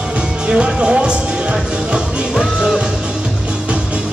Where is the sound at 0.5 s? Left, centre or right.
Right.